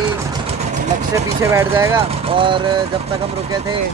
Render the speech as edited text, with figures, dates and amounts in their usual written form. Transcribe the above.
लक्ष्य पीछे बैठ जाएगा और जब तक हम रुके थे।